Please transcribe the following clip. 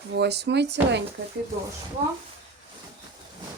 Восьмий, ціленька підошва.